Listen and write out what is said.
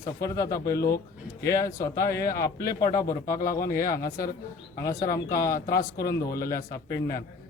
सफर जाता पळय लोक, हे स्वता हे आपले पोटा भरपाक लागून हे हांगासर आमकां त्रास करून दवरलेले आसा पेडण्यान.